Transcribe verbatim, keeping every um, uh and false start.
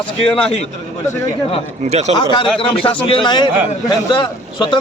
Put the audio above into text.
शासकीय नाही, हा कार्यक्रम शासकीय नाही, त्यांचा स्वतंत्र.